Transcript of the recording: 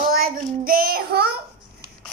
وديهم.